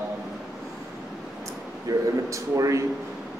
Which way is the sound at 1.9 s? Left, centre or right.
Right.